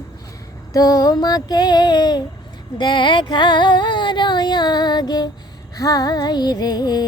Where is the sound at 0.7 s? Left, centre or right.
Left.